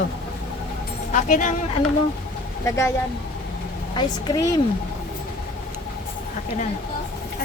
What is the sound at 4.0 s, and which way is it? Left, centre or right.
Speech, centre.